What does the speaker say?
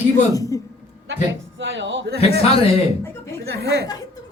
2번 나 104요. 104래. 그냥 해.